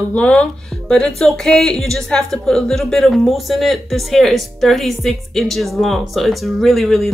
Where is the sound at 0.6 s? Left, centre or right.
Centre.